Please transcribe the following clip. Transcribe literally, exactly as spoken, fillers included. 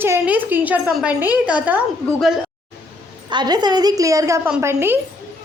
చేయండి, screen shot పంపండి. తర్వాత గూగుల్ అడ్రస్ అనేది క్లియర్గా పంపండి.